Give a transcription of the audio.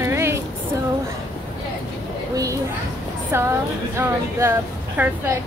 Alright, so we saw the perfect.